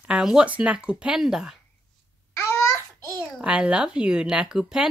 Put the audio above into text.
And what's nakupenda? I love you. I love you. Nakupenda.